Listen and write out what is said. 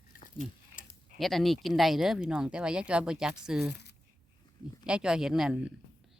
นี่เห็ดอันนี้กินได้เด้อพี่น้อง แต่ว่ายายจอยบ่จักซื้อ นี่ยายจอยเห็นนั่น